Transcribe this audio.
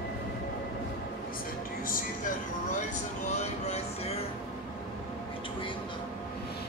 He said, "Do you see that horizon line right there between the